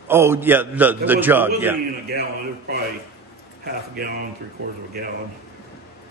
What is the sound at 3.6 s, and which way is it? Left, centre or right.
Speech, right.